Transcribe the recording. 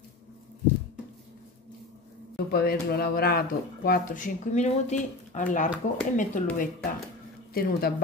Dopo averlo lavorato 4-5 minuti, allargo e metto l'uvetta tenuta.